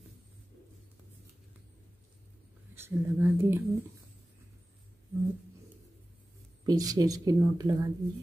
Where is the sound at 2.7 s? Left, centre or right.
Centre.